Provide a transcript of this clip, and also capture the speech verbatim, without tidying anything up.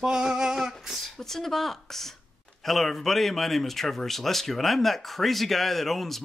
Box. What's in the box? Hello everybody, my name is Trevor Ursulescu, and I'm that crazy guy that owns